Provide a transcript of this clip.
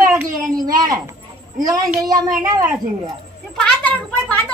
வேலை செய்யற நீ? வேலை இதெல்லாம் செய்யாம என்ன வேலை செய்யற? பாத்திரம் போய் பாத்திரம்.